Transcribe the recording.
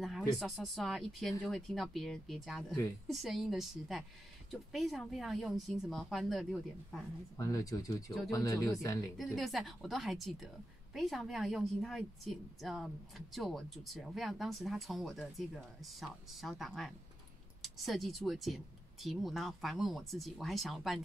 还会刷刷刷，一篇就会听到别人别家的声音的时代，就非常非常用心。什么欢乐6点半还是欢乐999，欢乐630，对对63，我都还记得，非常非常用心。他会就我主持人，我非常当时他从我的这个小小档案设计出了题目，然后反问我自己，我还想了半。